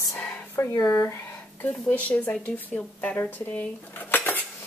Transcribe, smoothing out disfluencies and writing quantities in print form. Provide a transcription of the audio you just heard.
For your good wishes, I do feel better today.